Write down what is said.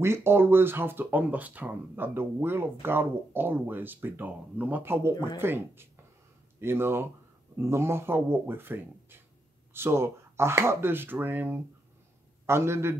We always have to understand that the will of God will always be done, no matter what we think, you know, no matter what we think. So I had this dream, and in the